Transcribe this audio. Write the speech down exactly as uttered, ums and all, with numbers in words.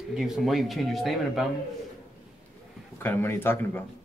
Give you some money to change your statement about me. What kind of money are you talking about?